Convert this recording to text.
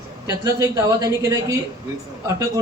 त्यातलाच एक दावा त्यांनी केला की अटक.